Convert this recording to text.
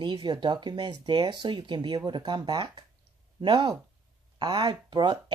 Leave your documents there so you can be able to come back? No, I brought.